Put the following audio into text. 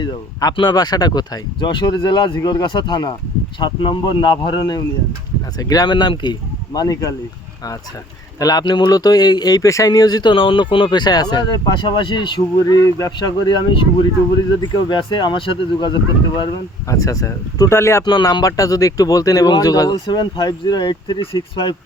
যাব। আপনার বাসাটা কোথায়? যশোর জেলা, ঝিকরগাছা থানা, 7 নম্বর নাভারন ইউনিয়ন। আচ্ছা, গ্রামের নাম কি? মানিকালি। আচ্ছা, তাহলে আপনি মূলত এই পেশায় নিয়োজিত না অন্য কোনো পেশায় আছেন? আমার পাশাপাশি সুপুরি ব্যবসা করি আমি। সুপুরি টুপুরি যদি কেউ বেচে আমার সাথে যোগাযোগ করতে পারবেন। আচ্ছা আচ্ছা, টোটালি আপনার নাম্বারটা যদি একটু বলতেন এবং যোগাযোগ। 77508365।